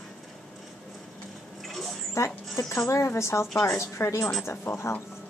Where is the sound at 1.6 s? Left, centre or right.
Centre.